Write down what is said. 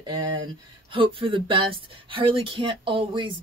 And hope for the best. Harley can't always